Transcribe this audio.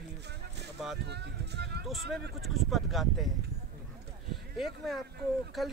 बात होती है तो उसमें भी कुछ कुछ पद गाते हैं वहाँ पे। एक मैं आपको कल।